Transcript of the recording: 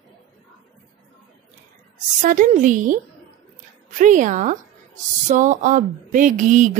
Suddenly, Priya saw a big eagle.